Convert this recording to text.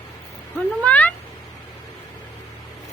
Hanuman.